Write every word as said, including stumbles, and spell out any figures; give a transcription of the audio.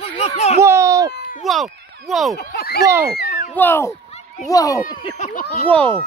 Whoa! Whoa! Whoa! Whoa! Whoa! Whoa! Whoa!